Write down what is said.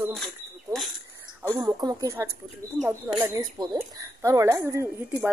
போட்டுட்ருக்கோம். அதுவும் மொக்க மொக்க ஷார்ட்ஸ் போட்டுருக்கோம். அதுவும் நல்லா வியூஸ் போகுது, பரவாயில்ல. யூடியூப்.